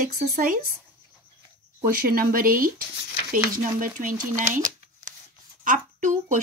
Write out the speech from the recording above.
Exercise, question number 8, page number 29, up to question.